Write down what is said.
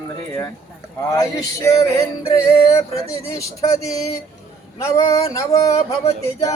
ఆయుష్యేంద్రియే ప్రతిష్టతి నవ నవ భవతి.